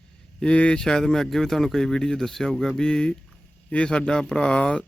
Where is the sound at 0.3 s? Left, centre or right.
Centre.